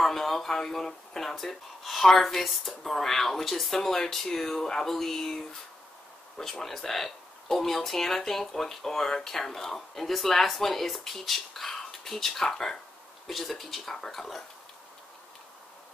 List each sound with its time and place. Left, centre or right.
0.0 s speech: centre